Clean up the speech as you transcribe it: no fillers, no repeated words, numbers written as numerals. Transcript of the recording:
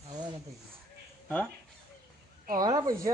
આવવાના પૈસા. હા. આવવાના પૈસા.